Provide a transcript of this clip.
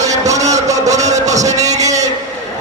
বর্ডারের পাশে নিয়ে গিয়ে।